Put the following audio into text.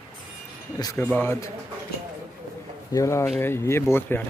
इसके बाद ये वाला आ गया, ये बहुत प्यारा।